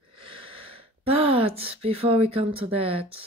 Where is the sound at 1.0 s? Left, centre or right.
Centre.